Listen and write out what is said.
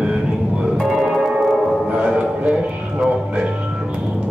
Burning world, neither flesh nor fleshless.